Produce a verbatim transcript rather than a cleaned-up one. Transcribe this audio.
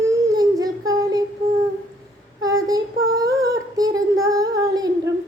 நெஞ்சில் களிப்பு, அதை பார்த்திருந்தால் என்றும்.